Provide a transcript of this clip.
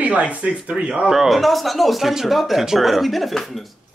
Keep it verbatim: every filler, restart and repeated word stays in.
He like six three. Oh. Bro. But no, it's not. No, it's not even about that. But what do we benefit from this?